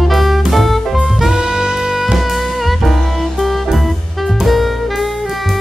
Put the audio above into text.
(no speech)